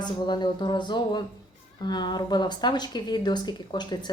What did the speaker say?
Неодноразово, робила вставочки відео, скільки коштує це.